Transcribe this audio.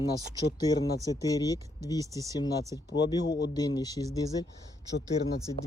У нас 14 рік, 217 пробігу, 1,6 дизель, 14.